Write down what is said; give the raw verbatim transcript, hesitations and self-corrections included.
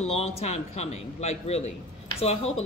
Long time coming, like really. So I hope.